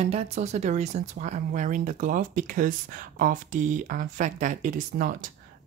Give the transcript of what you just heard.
And that's also the reasons why I'm wearing the glove, because of the fact that it is not